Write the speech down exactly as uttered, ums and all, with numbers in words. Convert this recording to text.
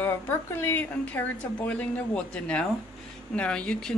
Broccoli and carrots are boiling the water now. Now you can